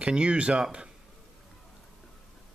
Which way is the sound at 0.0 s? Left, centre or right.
Right.